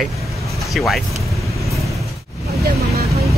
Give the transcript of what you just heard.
She white.